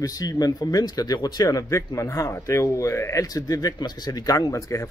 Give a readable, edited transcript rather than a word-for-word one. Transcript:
Vil sige, man formindsker det roterende vægt, man har. Det er jo altid det vægt, man skal sætte i gang, man skal have.